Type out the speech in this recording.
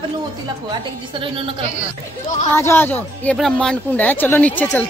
तिलक हुआ जिस तरह इन्होंने आ जाओ आ जाओ, ये ब्रह्मांड कुंड है, चलो नीचे चलते।